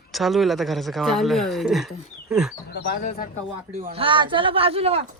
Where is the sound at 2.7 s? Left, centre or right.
Left.